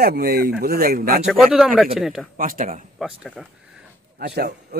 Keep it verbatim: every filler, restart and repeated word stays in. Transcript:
এই বোঝা যায়। আচ্ছা, কত দাম রাখছেন এটা? পাঁচ টাকা। পাঁচ টাকা। আচ্ছা।